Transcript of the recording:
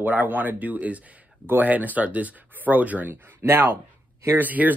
What I want to do is go ahead and start this fro journey. Now, here's